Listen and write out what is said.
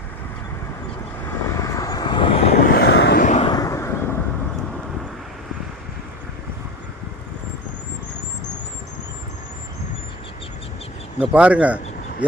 இங்கே பாருங்கள்.